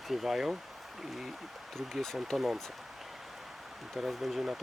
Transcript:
Pływają i drugie są tonące. I teraz będzie na to.